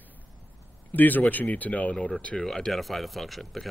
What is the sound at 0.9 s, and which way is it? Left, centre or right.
Speech, left.